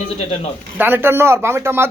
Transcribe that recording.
এটা নর। ডানেরটা নর, বামেরটা।